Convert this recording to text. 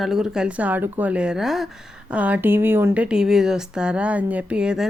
నలుగురు కలిసి ఆడుకోలేరా, టీవీ ఉంటే టీవీ చూస్తారా అని చెప్పి ఏదైనా.